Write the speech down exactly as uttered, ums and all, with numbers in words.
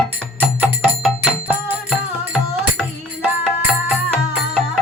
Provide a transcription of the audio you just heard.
নব দিলা।